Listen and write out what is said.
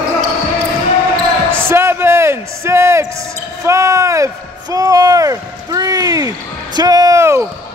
7, 6, 5, 4, 3, 2.